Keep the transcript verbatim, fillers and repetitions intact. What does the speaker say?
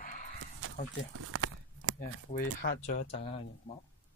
搞掂，會黑咗一陣啊，熒幕。